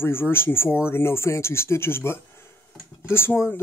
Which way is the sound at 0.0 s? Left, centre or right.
Left.